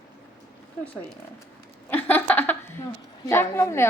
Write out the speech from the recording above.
คือใส่ยังไง จักนำแล้